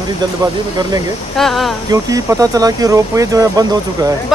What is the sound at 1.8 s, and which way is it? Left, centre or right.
Speech, centre.